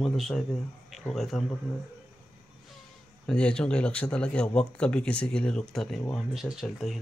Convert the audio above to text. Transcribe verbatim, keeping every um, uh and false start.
दुसरा आहे ते, तो काही थांबत नाही. म्हणजे याच्यातून काही लक्षात आलं की वक्त कभी किसी के लिए रुकता नहीं, वो हमेशा चलता ही.